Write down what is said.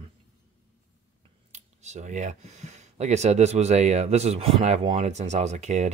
So yeah, like I said, this was one I've wanted since I was a kid.